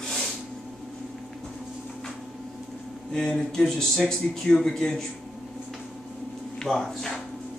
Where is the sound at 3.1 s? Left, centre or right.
Centre.